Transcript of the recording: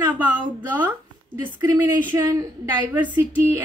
About the discrimination, diversity.